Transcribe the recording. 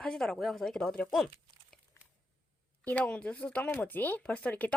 하시더라고요. 그래서 이렇게 넣어드렸고, 인어공주 수수 떡메모지 벌써 이렇게.